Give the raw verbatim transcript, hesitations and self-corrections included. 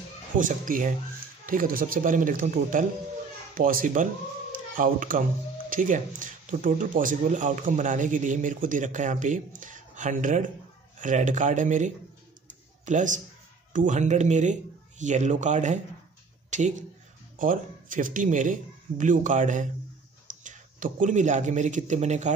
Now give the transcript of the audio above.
हो सकती हैं। ठीक है, तो सबसे पहले मैं लिखता हूँ total possible outcome. ठीक है, तो total possible outcome बनाने के लिए मेरे को दे रखा है यहाँ पे hundred red card है मेरे, plus two hundred मेरे येलो कार्ड हैं, ठीक, और फिफ्टी मेरे ब्लू कार्ड हैं। तो कुल मिला के मेरे कितने बने कार्ड?